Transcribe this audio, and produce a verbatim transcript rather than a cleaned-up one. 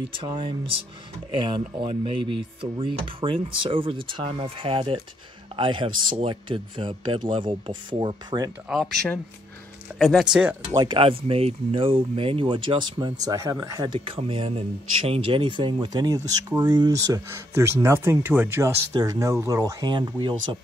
Times, and on maybe three prints over the time I've had it, I have selected the bed level before print option. And that's it. Like, I've made no manual adjustments. I haven't had to come in and change anything with any of the screws. Uh, there's nothing to adjust. There's no little hand wheels up